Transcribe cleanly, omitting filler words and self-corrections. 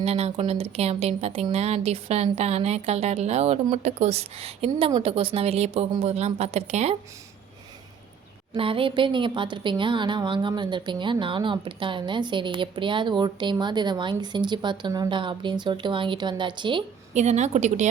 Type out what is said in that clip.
என்ன நான் கொண்டு வந்திருக்கேன் அப்படின்னு பார்த்தீங்கன்னா, டிஃப்ரெண்ட்டான கலரில் ஒரு முட்டைக்கோஸ். இந்த முட்டைக்கோஸ் நான் வெளியே போகும்போதெல்லாம் பார்த்துருக்கேன். நிறைய பேர் நீங்கள் பார்த்துருப்பீங்க, ஆனால் வாங்காமல் இருந்திருப்பீங்க. நானும் அப்படி தான் இருந்தேன். சரி, எப்படியாவது ஒரு டைமாவது இதை வாங்கி செஞ்சு பார்த்தணும்டா அப்படின்னு சொல்லிட்டு வாங்கிட்டு வந்தாச்சு. இதை நான் குட்டி குட்டியாக